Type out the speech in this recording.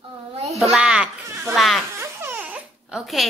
Black, black. Okay.